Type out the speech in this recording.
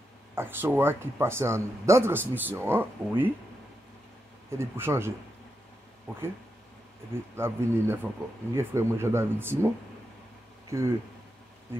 Akso a ki pase anndan transmisyon an, wi, e li pou chanje. Ok? Epi l ap vini nèf ankò. M gen frè mwen Jean David Simon ke.